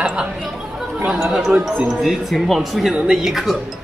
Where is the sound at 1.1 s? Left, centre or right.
Centre.